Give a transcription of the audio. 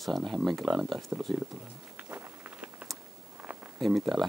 Saa nähdä, minkälainen taistelu siitä tulee. Ei mitään.